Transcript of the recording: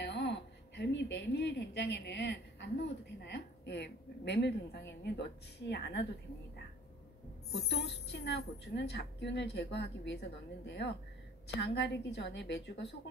별미 메밀 된장에는 안 넣어도 되나요? 예, 메밀 된장에는 넣지 않아도 됩니다. 보통 수치나 고추는 잡균을 제거하기 위해서 넣는데요. 장 가르기 전에 메주가 소금